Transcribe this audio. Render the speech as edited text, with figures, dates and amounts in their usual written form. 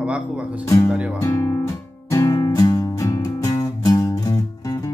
Bajo, bajo secundario, bajo.